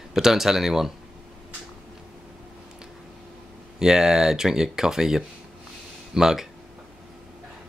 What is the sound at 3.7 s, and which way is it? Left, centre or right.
Speech, centre.